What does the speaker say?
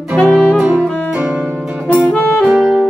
(no speech)